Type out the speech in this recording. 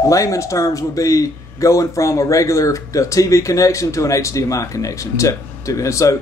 Layman's terms would be going from a regular TV connection to an HDMI connection. And so